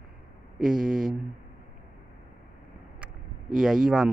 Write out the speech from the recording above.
Y ahí vamos.